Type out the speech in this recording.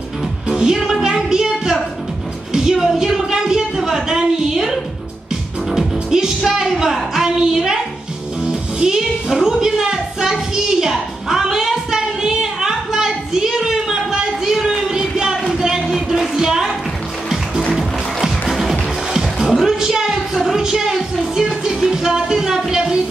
Ермагамбетова Дамир, Ишкаева Амира и Рубина София. А мы остальные аплодируем, аплодируем ребятам, дорогие друзья. Вручаются сертификаты на приобретение.